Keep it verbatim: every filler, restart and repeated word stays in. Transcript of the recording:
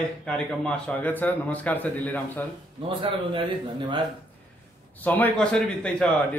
कार्यक्रममा स्वागत छ। नमस्कार छ डिल्लीराम सर। नमस्कार गङ्गाजी, धन्यवाद। समय कसरी बित्दैछ?